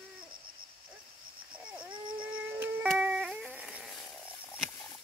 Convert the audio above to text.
(no speech)